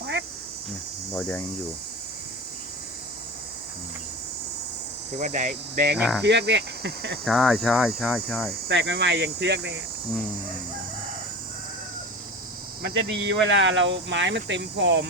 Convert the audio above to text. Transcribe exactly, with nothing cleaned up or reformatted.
เนี่ยรอยแดงยังอยู่ ถือว่าแดงแดงอย่างเชือกเนี่ย ใช่ใช่ใช่ใช่ แตกใหม่ๆอย่างเชือกเนี่ย อืม มันจะดีเวลาเราไม้มันเต็มฟอร์ม